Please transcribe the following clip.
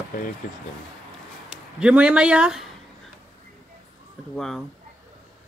Where your kids them? Jemima, yeah. But wow.